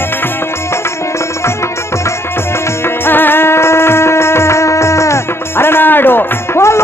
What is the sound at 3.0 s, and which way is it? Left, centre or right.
Music, left.